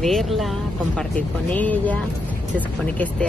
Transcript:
Verla, compartir con ella. Se supone que este